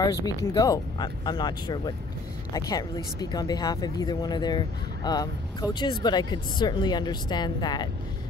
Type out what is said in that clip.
As we can go. I'm not sure what, I can't really speak on behalf of either one of their coaches, but I could certainly understand that.